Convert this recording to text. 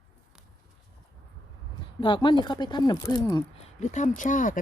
ดอกมันนี่เขาไปทำน้ำผึ้งหรือทำชาก็